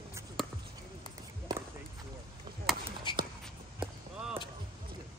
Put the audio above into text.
It's 8-4.